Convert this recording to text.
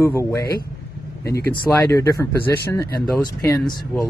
Move away, and you can slide to a different position, and those pins will